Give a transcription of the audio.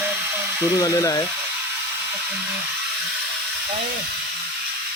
सुरू झालेला आहे.